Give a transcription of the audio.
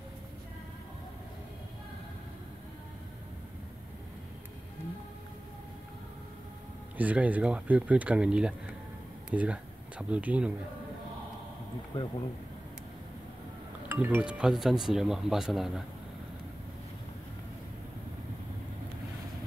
你这个，不要干给你了，你这个差不多就行了呗。你不要活动。你不怕是暂时的吗？把手拿着。